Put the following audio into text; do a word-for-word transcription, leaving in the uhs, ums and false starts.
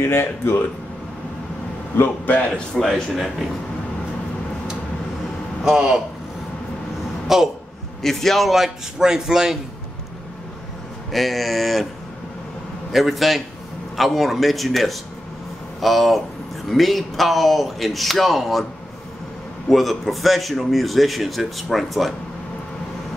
That good. Little bat is flashing at me. Uh, oh, if y'all like the Spring Fling and everything, I want to mention this. Uh, me, Paul, and Sean were the professional musicians at Spring Fling.